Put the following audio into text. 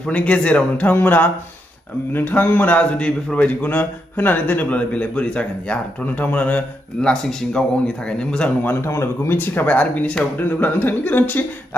बेफोरनि गेजेराव नोंथांमोना जुदि बेफोरबायदिखौनो होनानै दोनोब्लालाय बेलाय बोरै जागोन यार? थ' नोंथांमोनानो लासिं सिं गाव गावनि थाखायनो मोजां नङा, नोंथांमोना बेखौ मिथिखाबाय। आरो बिनि सायावबो दोनोब्ला नोंथांनि गोरोन्थि।